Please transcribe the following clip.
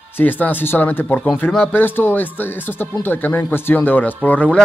Sí, están así solamente por confirmar, pero esto está a punto de cambiar en cuestión de horas. Por lo regular,